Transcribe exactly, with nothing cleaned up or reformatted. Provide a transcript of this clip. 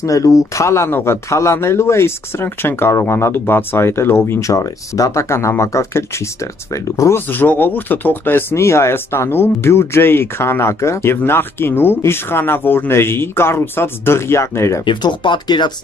Թալանողը թալանելու է, իսկ սրանք չեն կարողանալու բացահայտել ով ինչ արեց։ Դատական համակարգ էլ չի ստեղծվելու։ Ռուս ժողովուրդը թող տեսնի Հայաստանում բյուջեի քանակը եւ նախկինում իշխանավորների կառուցած դղյակները եւ թող պատկերացնի։